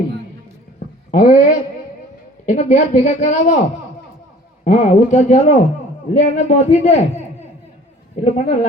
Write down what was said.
હવે એને બે ભેગા કરાવો. હા, ઉતર ચાલો, લે એને બાંધી દે એટલે મને.